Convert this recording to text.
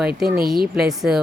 అయితే నెయ్యి ప్లస్.